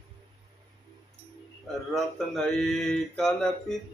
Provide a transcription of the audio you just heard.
रत्नैकल्पित।